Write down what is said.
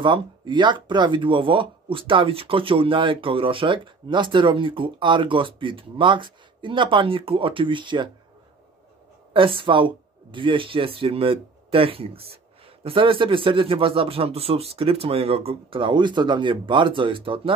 Wam, jak prawidłowo ustawić kocioł na ekogroszek na sterowniku Argo Speed Max i na palniku oczywiście SV200 z firmy Technics. Na samym wstępie serdecznie Was zapraszam do subskrypcji mojego kanału, jest to dla mnie bardzo istotne.